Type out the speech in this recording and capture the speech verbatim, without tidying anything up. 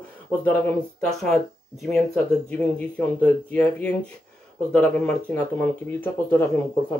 Pozdrawiam Stacha dziewięćset dziewięćdziesiąt dziewięć. Pozdrawiam Marcina Tomankiewicza. Pozdrawiam Golfa.